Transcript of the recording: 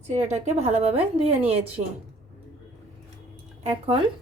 চিড়াটাকে ভালোভাবে ধুয়ে নিয়েছি। এখন